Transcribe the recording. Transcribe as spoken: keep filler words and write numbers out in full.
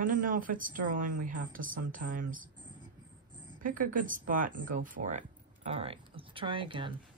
Gonna know if it's sterling, we have to sometimes pick a good spot and go for it. All right, let's try again.